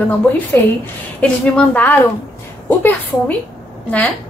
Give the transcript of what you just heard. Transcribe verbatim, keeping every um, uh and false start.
Eu não borrifei. Eles me mandaram o perfume, né?